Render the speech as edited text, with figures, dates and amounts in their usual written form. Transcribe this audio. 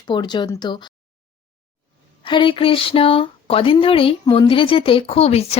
পর্যন্ত। হরে কৃষ্ণ। কদিন ধরেই মন্দিরে যেতে খুব ইচ্ছা।